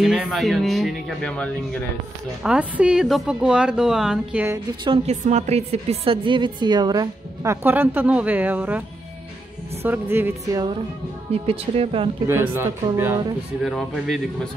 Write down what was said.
I maglioncini che abbiamo all'ingresso. Ah sì, dopo guardo anche. Девчонки, смотрите, 59 евро. А, 49 euro. 49 euro. Mi piacerebbe anche questo Bello anche colore. Bianco, sì, vero, ma poi vedi come sono.